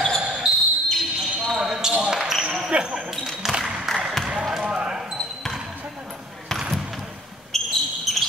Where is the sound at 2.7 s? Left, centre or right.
Right.